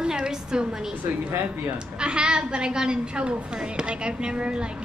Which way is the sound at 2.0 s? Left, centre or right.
Right.